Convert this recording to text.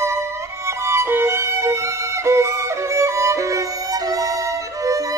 (no speech)